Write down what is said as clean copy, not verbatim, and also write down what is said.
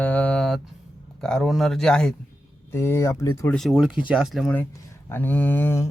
Car owner जे आहेत ते आपले थोडेसे ओळखीचे असल्यामुळे आणि.